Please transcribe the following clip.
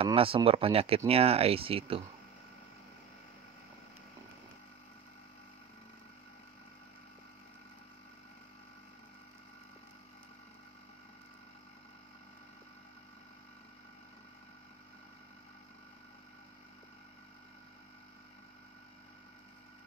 Karena sumber penyakitnya IC itu.